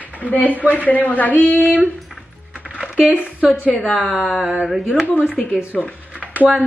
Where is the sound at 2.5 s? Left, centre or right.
Right.